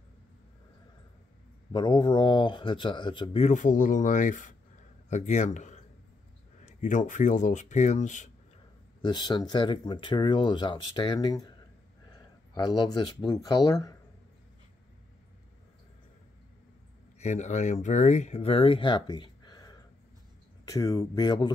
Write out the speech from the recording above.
But overall, it's a beautiful little knife. Again, you don't feel those pins. This synthetic material is outstanding. I love this blue color. And I am very, very happy to be able to